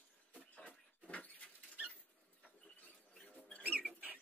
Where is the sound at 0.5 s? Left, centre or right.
Left.